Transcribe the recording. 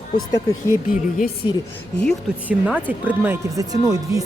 Ось таких є білі, є сірі. Їх тут 17 предметів за ціною.